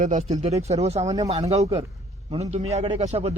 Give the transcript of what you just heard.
असतील तर एक सर्वसामान्य माणगावकर म्हणून तुम्ही याकडे कशा पद्धतीने?